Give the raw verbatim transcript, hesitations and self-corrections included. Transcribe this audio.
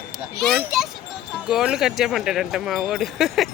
Gold gold cut చేయమంటాడంట మా వాడు.